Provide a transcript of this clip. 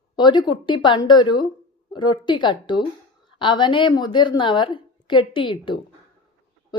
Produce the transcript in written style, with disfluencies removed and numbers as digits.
ഒരു കുട്ടി പണ്ടൊരു റൊട്ടി കട്ടു, അവനെ മുതിർന്നവർ കെട്ടിയിട്ടു.